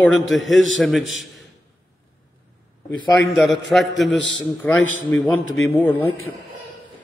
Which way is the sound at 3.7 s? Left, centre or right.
Centre.